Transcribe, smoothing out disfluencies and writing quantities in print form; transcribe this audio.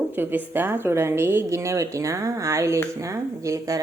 చూపిస్తా చూడండి. గిన్నె పెట్టిన, ఆయిల్ వేసిన, జీలకర్ర.